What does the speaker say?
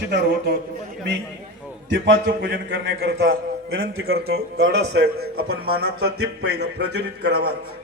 होत आहोत. मी दीपाचं पूजन करण्याकरता विनंती करतो, गावडा साहेब, आपण मानाचा दीप पहिला प्रज्वलित करावा.